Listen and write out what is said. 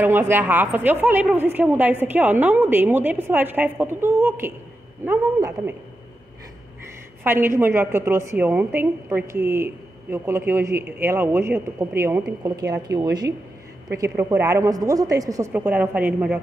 Umas garrafas. Eu falei pra vocês que ia mudar isso aqui, ó. Não mudei. Mudei pro lado de cá e ficou tudo ok. Não vou mudar também. Farinha de mandioca que eu trouxe ontem, porque eu coloquei hoje, ela hoje, eu comprei ontem, coloquei ela aqui hoje, porque procuraram, umas duas ou três pessoas procuraram farinha de mandioca.